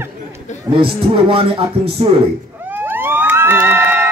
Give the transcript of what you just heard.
Ms. Tulawani Akinsuli.